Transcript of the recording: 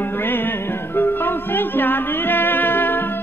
တွင် အောင်စင်းရှာနေတယ်။